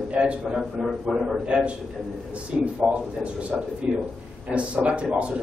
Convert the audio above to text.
Edge whenever an edge in the scene falls within its receptive field. And it's selective also to